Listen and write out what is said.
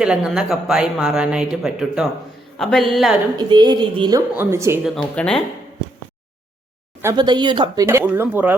തിളങ്ങുന്ന കപ്പായി മാറാനായിട്ട് പറ്റും കേട്ടോ. അപ്പോൾ എല്ലാവരും ഇതേ രീതിയിലും ഒന്ന് ചെയ്ത് നോക്കണേ. അപ്പോൾ ഈ ഒരു കപ്പിന്റെ ഉള്ളും പുറവും.